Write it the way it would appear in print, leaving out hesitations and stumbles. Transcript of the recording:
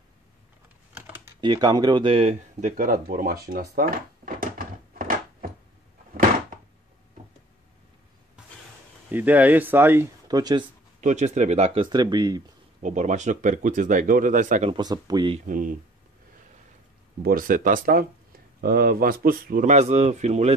E cam greu de cărat bormașina asta. Ideea e să ai tot ce-ți trebuie. Dacă îți trebuie o bormașină cu percuție, îți dai găuri, dai seama că nu poți să pui în borseta asta. V-am spus, urmează filmuleț.